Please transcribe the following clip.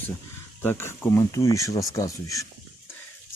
Так коментуєш, розказуєш.